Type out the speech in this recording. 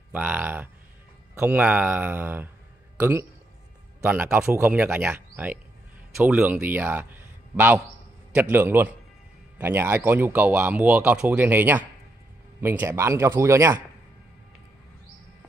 Và không cứng, toàn là cao su không nha cả nhà. Đấy. Số lượng thì bao chất lượng luôn. Cả nhà ai có nhu cầu mua cao su liên hệ nhá, mình sẽ bán cao su cho nhá.